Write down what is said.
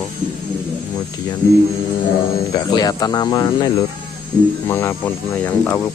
Kemudian nggak kelihatan namanya, lur. Mengapunten yang tahu.